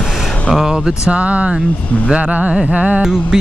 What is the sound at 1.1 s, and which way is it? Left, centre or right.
Speech, right.